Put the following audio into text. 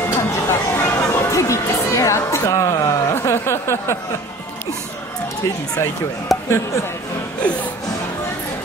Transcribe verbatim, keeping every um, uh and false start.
感じた。テディってすげえなって。ああ、テディ最強や。テディ最強。